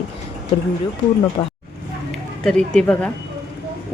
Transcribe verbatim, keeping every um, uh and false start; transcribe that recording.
तर व्हिडिओ पूर्ण पहा. तर इथे बघा.